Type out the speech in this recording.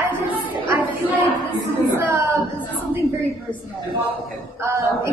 I feel like this is something very personal.